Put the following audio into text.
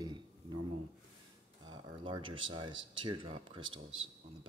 Normal or larger size teardrop crystals on the